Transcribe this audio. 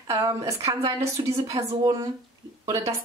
Es kann sein, dass du diese Person oder dass